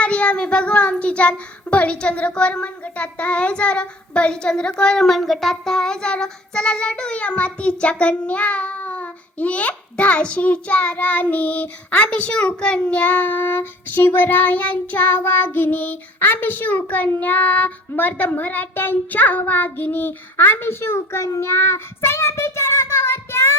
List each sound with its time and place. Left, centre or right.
0.0 s child singing: centre; by 23.6 s left